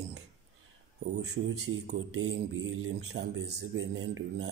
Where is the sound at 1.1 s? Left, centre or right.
Right.